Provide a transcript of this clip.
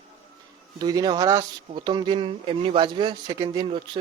2 দিনে ভাড়া, প্রথম দিন এমনি বাজবে, সেকেন্ড দিন রোড।